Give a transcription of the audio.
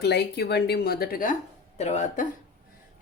Like ఇవ్వండి మొదటగా, తర్వాత.